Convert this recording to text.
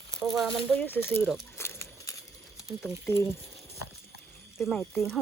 เพราะว่ามันบ่อยู่ซื่อๆดอก มันต้องตีง ไปใหม่ตีงเฮา